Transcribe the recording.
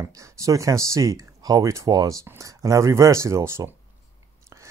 So you can see how it was, and I reverse it also.